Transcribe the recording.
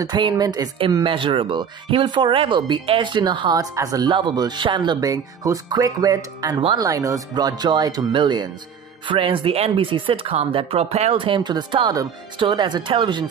Entertainment is immeasurable. He will forever be etched in our hearts as a lovable Chandler Bing whose quick wit and one-liners brought joy to millions. Friends, the NBC sitcom that propelled him to the stardom, stood as a television